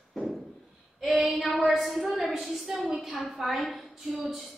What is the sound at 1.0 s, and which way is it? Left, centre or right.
A woman's voice, centre.